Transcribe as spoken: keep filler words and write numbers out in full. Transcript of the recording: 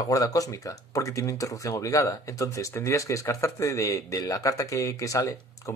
Guarda Cósmica, porque tiene interrupción obligada. Entonces tendrías que descartarte de, de la carta que, que sale.